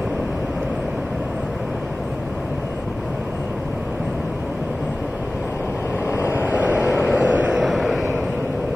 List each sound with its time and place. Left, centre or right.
6.0 s vehicle: left
6.4 s vehicle: right
7.5 s vehicle: centre